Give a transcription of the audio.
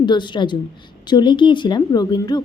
2রা June চলে গিয়েছিলাম রবীন্দ্র।